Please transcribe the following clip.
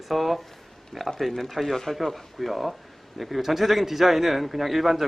네, 앞에 있는 타이어 살펴봤고요. 네, 그리고 전체적인 디자인은 그냥 일반적인.